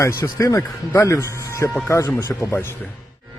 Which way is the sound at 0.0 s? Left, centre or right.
Left.